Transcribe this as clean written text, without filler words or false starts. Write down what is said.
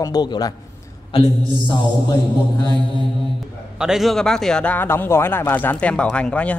Combo kiểu này. Alo 6 7 1 2. Ở đây thưa các bác thì đã đóng gói lại và dán tem bảo hành các bác nhé.